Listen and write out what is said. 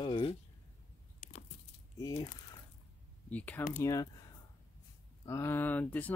So if you come here, there's